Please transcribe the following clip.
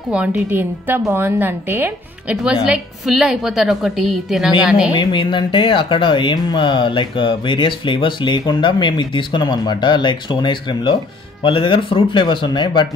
Quantity ఎంత బాగుందంటే it was like full అయిపోతారు ఒకటి తినగానే. మేము ఏంటంటే అక్కడ ఏం like various flavours లేకుండా మేము ఇది తీసుకున్నాం అనమాట. Like stone ice క్రీమ్లో వాళ్ళ దగ్గర ఫ్రూట్ ఫ్లేవర్స్ ఉన్నాయి, బట్.